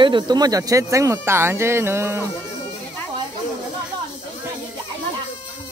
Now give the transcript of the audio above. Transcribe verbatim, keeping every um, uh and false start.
Tụi tôi mới cho chết tránh một tà chứ nữa.